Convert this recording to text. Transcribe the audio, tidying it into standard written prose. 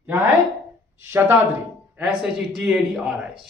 क्या है? शताद्री, SHETADRI।